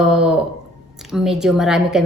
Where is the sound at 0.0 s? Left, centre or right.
Centre.